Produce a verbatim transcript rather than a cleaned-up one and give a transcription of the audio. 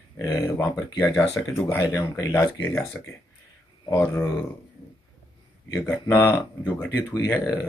वहाँ पर किया जा सके, जो घायल हैं उनका इलाज किया जा सके। और ये घटना जो घटित हुई है।